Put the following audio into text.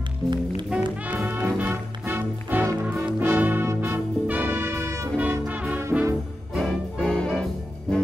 (no speech)